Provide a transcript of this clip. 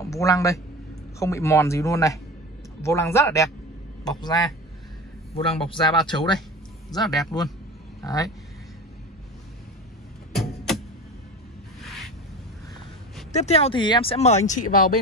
Vô lăng đây, không bị mòn gì luôn này. Vô lăng rất là đẹp, bọc da. Vô lăng bọc da ba chấu đây, rất là đẹp luôn. Đấy. Tiếp theo thì em sẽ mời anh chị vào bên.